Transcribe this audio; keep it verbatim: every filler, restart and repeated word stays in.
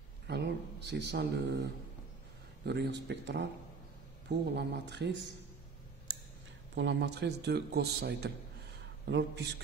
Alors c'est ça le, le rayon spectral pour la matrice pour la matrice de Gauss-Seidel. Alors puisque